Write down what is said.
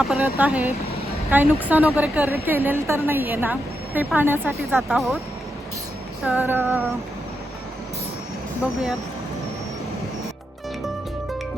वापरत आहेत, काही नुकसान वगैरे केलेलं तर नाही आहे ना, ते पाहण्यासाठी जात आहोत. तर बघूयात.